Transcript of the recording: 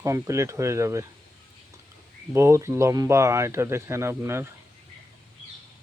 Complete হয়ে যাবে। বহুত লম্বা এটা দেখেন আপনার।